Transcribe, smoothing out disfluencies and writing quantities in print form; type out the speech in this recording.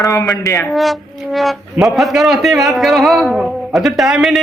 મંડ્યા. મફત કરો તે વાત કરો હો, હજુ ટાઈમે.